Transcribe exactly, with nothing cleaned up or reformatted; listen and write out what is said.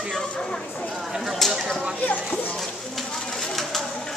Here in her wheelchair watching.